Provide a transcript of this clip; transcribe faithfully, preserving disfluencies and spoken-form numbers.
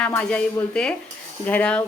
माझी आई बोलते घरा.